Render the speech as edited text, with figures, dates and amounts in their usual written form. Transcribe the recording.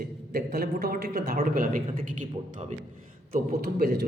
দেখ, তাহলে মোটামুটি একটা ধারণা পেলাম এখান থেকে কী কী পড়তে হবে। তো প্রথম পেজে।